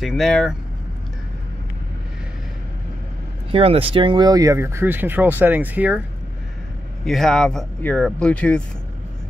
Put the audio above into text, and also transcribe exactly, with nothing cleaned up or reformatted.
There. Here on the steering wheel, you have your cruise control settings here. You have your Bluetooth.